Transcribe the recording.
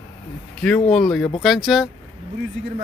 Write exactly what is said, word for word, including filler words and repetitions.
Ikki yuz o'nligi. Bu qancha? Bir yuz yigirma.